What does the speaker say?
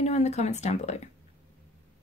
Me know in the comments down below.